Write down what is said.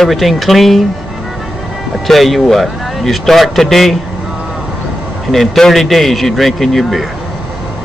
Everything clean. I tell you what, you start today, and in 30 days you're drinking your beer.